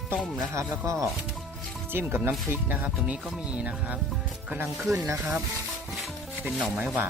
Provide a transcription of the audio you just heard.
ต้มนะครับ แล้วก็ จิ้มกับน้ำพริกนะครับ ตรงนี้ก็มีนะครับกำลังขึ้นนะครับ เป็นหน่อไม้หวาน